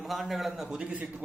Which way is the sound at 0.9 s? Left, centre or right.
Right.